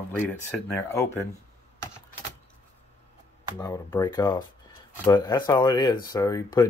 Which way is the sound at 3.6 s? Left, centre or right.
Centre.